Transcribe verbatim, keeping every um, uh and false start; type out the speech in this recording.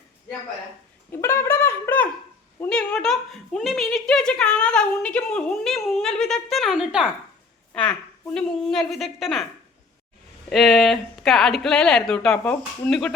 ഇവിടെ ഇവിടെ വാ, ഇവിടെ വാ. ഉണ്ണി എങ്ങോട്ടോ? ഉണ്ണി മിനിറ്റ് വെച്ച് കാണാതാ. ഉണ്ണിക്ക് മു- ഉണ്ണി മുങ്ങൽ വിദഗ്ധനാണ് കേട്ടാ. ആ, ഉണ്ണി മുങ്ങൽ വിദഗ്ധനാ. ഏ, ക- അടുക്കളയിലായിരുന്നു കേട്ടോ. അപ്പോൾ ഉണ്ണിക്കുട്ടൻ.